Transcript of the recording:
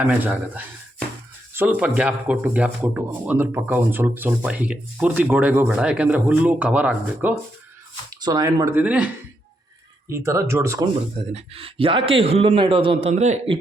Damage ಆಗುತ್ತೆ. ಸ್ವಲ್ಪ gap ಕೊಟ್ಟು ಗ್ಯಾಪ್ ಕೊಟ್ಟು ಒಂದ್ರ ಪಕ್ಕ ಒಂದು ಸ್ವಲ್ಪ ಸ್ವಲ್ಪ ಹೀಗೆ, ಪೂರ್ತಿ ಗೋಡೆಗೂ ಬೇಡ, ಯಾಕೆಂದರೆ ಹುಲ್ಲು ಕವರ್ ಆಗಬೇಕು. ಸೊ ನಾನು ಏನು ಮಾಡ್ತಿದ್ದೀನಿ, ಈ ಥರ ಜೋಡಿಸ್ಕೊಂಡು ಬರ್ತಾಯಿದ್ದೀನಿ. ಯಾಕೆ ಈ ಹುಲ್ಲನ್ನು ಇಡೋದು ಅಂತಂದರೆ.